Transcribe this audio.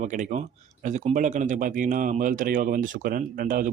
கிடைக்கும். அது கும்பலக்கணத்துக்கு பார்த்தீங்கன்னா முதல் தர யோகம் வந்து சுக்கிரன், ரெண்டாவது.